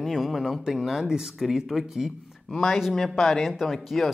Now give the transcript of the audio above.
Nenhuma, não tem nada escrito aqui, mas me aparentam aqui, ó,